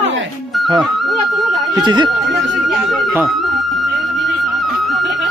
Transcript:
हाँ। क्या चीज़ है? हाँ।